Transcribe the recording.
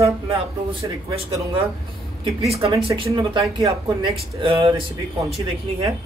मैं आप लोगों से रिक्वेस्ट करूंगा कि please comment section में बताएं कि आपको नेक्स्ट रेसिपी कौन सी देखनी है।